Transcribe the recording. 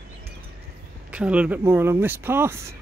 Okay, a little bit more along this path.